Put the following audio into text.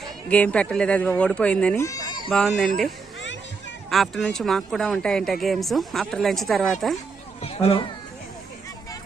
Game పెట్టలేదు, అది ఓడిపోయిందని. బాగుందండి. ఆఫ్టర్ నుంచి మాకు కూడా ఉంటాయంట games after lunch తర్వాత. హలో.